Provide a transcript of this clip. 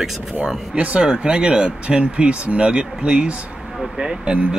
Fix it for him. Yes, sir. Can I get a 10-piece nugget, please? Okay. And